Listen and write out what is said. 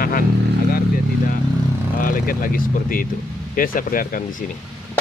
Agar dia tidak lengket lagi seperti itu. Oke, saya perlihatkan di sini.